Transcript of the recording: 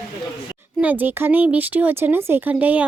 না, যেখানেই বৃষ্টি হচ্ছে না সেখানটাই।